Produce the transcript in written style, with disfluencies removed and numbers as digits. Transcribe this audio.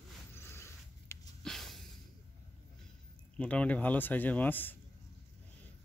মোটামুটি ভালো সাইজের মাছ।